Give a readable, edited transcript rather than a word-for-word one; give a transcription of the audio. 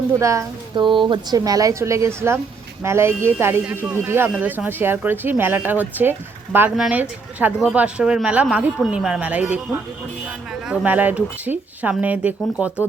বন্ধুরা, তো হচ্ছে মেলায় চলে গেছিলাম। মেলায় গিয়ে তারই কিছু ভিডিও আপনাদের সঙ্গে শেয়ার করেছি। মেলাটা হচ্ছে বাগনানের সাধুবাবা আশ্রমের মেলা, মাঘী পূর্ণিমার মেলা। এই দেখুন, তো মেলায় ঢুকছি, সামনে দেখুন কত